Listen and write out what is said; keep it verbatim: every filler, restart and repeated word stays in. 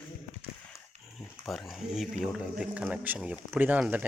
பாருங்கள், இபியோட இது கனெக்ஷன் எப்படி தான் அந்த.